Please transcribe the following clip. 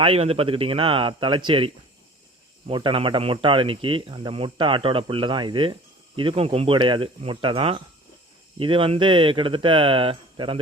தாய் வந்து பார்த்துக்கிட்டிங்கன்னா தலச்சேரி மொட்டை, நம்மகிட்ட மொட்டை ஆடு நிற்கி அந்த மொட்டை ஆட்டோட புள்ள தான் இது. இதுக்கும் கொம்பு கிடையாது, மொட்டை தான். இது வந்து கிட்டத்தட்ட பிறந்து.